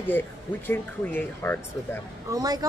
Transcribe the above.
It, we can create hearts with them. Oh my God.